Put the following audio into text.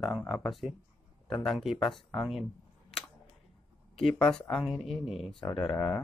Tentang apa sih? Tentang kipas angin. Kipas angin ini, saudara,